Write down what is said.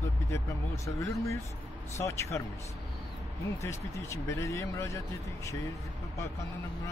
Bir deprem olursa ölür müyüz, sağ çıkar mıyız? Bunun tespiti için belediyeye müracaat ettik, Şehir Bakanlığı'na.